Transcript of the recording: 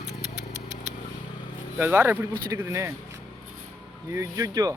அது வேறு எப்படி பிடிச்சிட்டு இருக்குதுன்னு. ஐயோ.